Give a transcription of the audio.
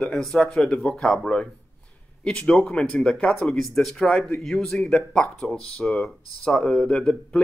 And structured vocabulary. Each document in the catalog is described using the Pactolus, the